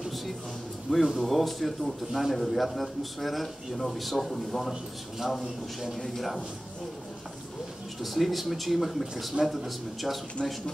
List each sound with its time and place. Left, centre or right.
0.8 s a man's voice: centre
8.0 s a man's voice: centre
10.4 s speech: left